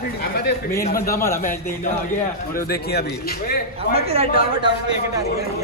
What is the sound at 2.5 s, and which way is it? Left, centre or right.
A man's voice, left.